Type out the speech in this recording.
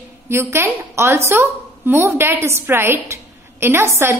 You can also move that sprite in a circle.